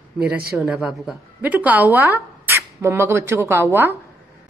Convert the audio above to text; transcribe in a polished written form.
मेरा सोना बाबू का। बेटू का हुआ? मम्मा के बच्चे को का हुआ?